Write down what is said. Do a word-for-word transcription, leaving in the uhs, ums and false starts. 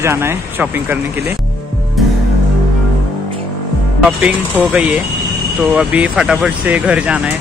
जाना है शॉपिंग करने के लिए। शॉपिंग हो गई है तो अभी फटाफट से घर जाना है।